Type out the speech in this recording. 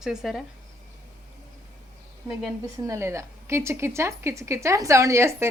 చూసారా, మీకు కనిపిస్తుందా లేదా? కిచ్చు కిచ్చ కిచ్చు కిచ్చ అని సౌండ్ చేస్తాయి.